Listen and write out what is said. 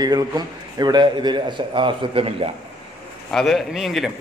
രോഗികൾക്കും ഇവിടെ ഇതിൽ ആശ്രിതമില്ല. അത് ഇനിയെങ്കിലും.